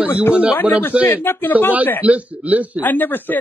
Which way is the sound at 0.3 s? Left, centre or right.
Right.